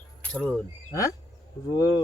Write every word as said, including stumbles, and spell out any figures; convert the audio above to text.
চলুন। হ্যাঁ। রোল।